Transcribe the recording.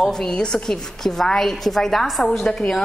Isso, que vai dar a saúde da criança.